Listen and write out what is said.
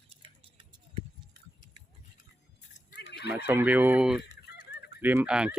มาชมวิว ริมอ่างเก็บ